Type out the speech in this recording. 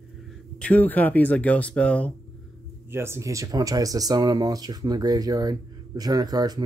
2 copies of Ghost Belle, just in case your opponent tries to summon a monster from the graveyard, return a card from